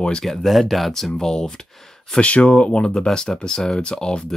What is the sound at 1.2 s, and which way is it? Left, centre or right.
Speech, centre.